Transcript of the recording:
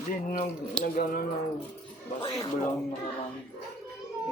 Hindi, nag basketball ako nakaraan.